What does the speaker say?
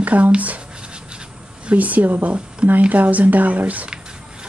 Accounts receivable, $9,000.